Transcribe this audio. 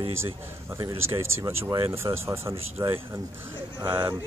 Easy. I think we just gave too much away in the first 500 today, and